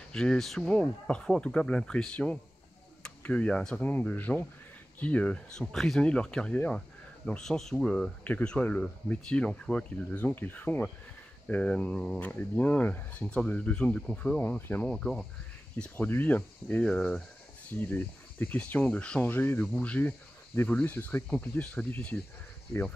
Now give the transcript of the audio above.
J'ai souvent, ou parfois en tout cas, l'impression qu'il y a un certain nombre de gens qui sont prisonniers de leur carrière, dans le sens où, quel que soit le métier, l'emploi qu'ils ont, qu'ils font, eh bien, c'est une sorte de zone de confort, hein, finalement, encore, qui se produit. Et s'il était question de changer, de bouger, d'évoluer, ce serait compliqué, ce serait difficile. Et en fait,